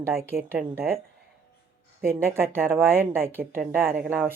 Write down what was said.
ഉണ്ടാക്കിയിട്ടുണ്ട്. പിന്നെ കറ്റാർവാഴ ഉണ്ടാക്കിയിട്ടുണ്ട്. ആരെങ്കിലും ആവശ്യം.